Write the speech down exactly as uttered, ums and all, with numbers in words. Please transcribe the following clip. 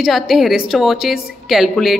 जाते हैं wrist watches, calculator.